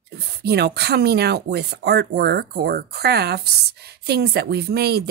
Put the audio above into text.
you know, coming out with artwork or crafts, things that we've made.